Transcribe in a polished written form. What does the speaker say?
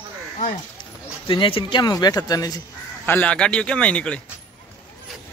તું ત્યાંથી કેમ હું બેઠો તને છે? હાલે આ ગાડીઓ કેમ અહીં નીકળી?